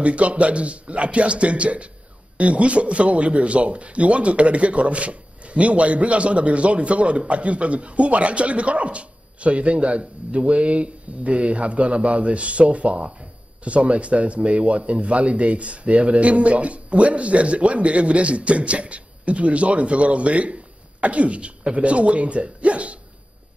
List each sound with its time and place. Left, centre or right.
0.0 s a man's voice: right